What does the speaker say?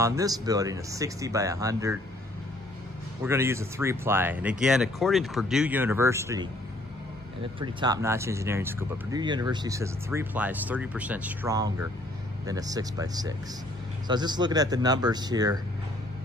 On this building, a 60 by 100, we're going to use a 3-ply. And again, according to Purdue University, and a pretty top-notch engineering school, but Purdue University says a 3-ply is 30% stronger than a 6x6. So I was just looking at the numbers here.